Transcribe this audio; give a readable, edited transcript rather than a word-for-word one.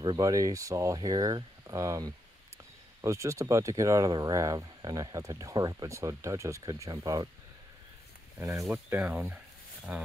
Everybody, Saul here. I was just about to get out of the RAV, and I had the door open so Duchess could jump out. And I looked down.